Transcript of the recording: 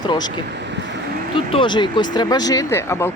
Трошки. Тут теж якось треба жити, а балкон.